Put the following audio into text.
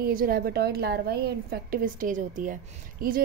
ये जो रैबिटॉइड लार्वा है ये इन्फेक्टिव स्टेज होती है। ये जो